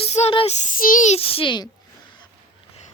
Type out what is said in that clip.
Зараз січень.